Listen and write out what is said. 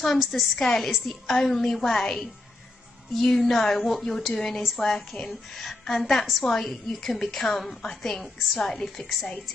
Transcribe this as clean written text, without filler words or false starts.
Sometimes the scale is the only way you know what you're doing is working, and that's why you can become, I think, slightly fixated.